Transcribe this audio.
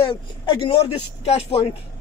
ignore this cash point.